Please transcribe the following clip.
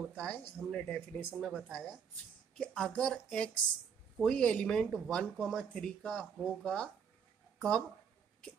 होता है, हमने डेफिनेशन में बताया कि अगर x कोई एलिमेंट 1, 3 का होगा, कब? कि